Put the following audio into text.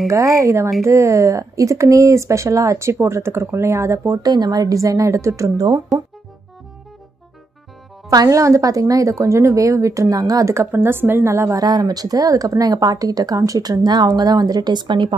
இதை வந்து இதுக்குன்னே ஸ்பெஷலாக அச்சு போடுறதுக்கு இருக்கும் இல்லையா, அதை போட்டு இந்த மாதிரி டிசைனாக எடுத்துகிட்டு இருந்தோம். ஃபைனலாக வந்து பார்த்திங்கன்னா இதை கொஞ்சோண்டு வேக விட்டுருந்தாங்க. அதுக்கப்புறம் தான் ஸ்மெல் நல்லா வர ஆரம்பிச்சிது. அதுக்கப்புறம் நான் எங்கள் பாட்டிக்கிட்ட காமிச்சிட்டு இருந்தேன். அவங்க தான் வந்துட்டு டேஸ்ட் பண்ணி.